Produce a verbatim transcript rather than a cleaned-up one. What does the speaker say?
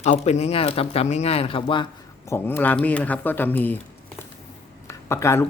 เอาเป็นง่ายๆเราจำจำง่ายๆนะครับว่าของ Lamy นะครับก็จะมี ปากกาลูก